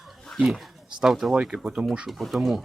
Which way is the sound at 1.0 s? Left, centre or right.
Centre.